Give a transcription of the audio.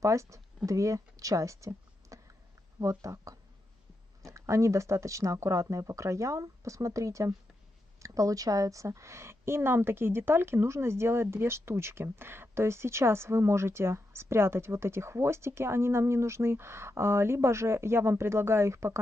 Попасть две части. Вот так. Они достаточно аккуратные по краям, посмотрите, получаются. И нам такие детальки нужно сделать две штучки. То есть сейчас вы можете спрятать вот эти хвостики, они нам не нужны, либо же я вам предлагаю их пока